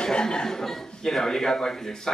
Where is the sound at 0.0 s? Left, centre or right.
Left.